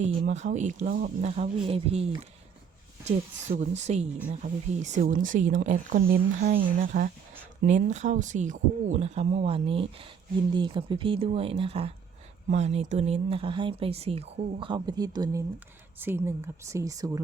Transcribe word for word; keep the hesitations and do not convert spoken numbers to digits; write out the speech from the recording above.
มาเข้าอีกรอบนะคะ วี ไอ พี เจ็ดศูนย์สี่ นะคะพี่พี่ศูนย์สี่น้องแอดก็เน้นให้นะคะ เน้นเข้า สี่ คู่นะคะ เมื่อวานนี้ยินดีกับพี่ๆด้วยนะคะ มาในตัวเน้นนะคะ ให้ไป สี่ คู่เข้าไปที่ตัวเน้น สี่หนึ่ง กับ สี่ศูนย์.